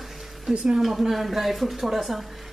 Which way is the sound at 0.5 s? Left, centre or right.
Centre.